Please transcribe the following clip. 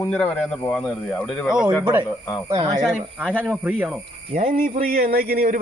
കുഞ്ഞിറ വരെ ഒന്ന് പോകാന്ന് കരുതി. അവിടെ ഒരു ഇവിടെ. വെള്ളച്ചാട്ടമുണ്ട്. ആശാനി ഫ്രീ ആണോ? ഞാൻ ഇനി ഫ്രീ എന്നേക്ക് ഇനി ഒരു.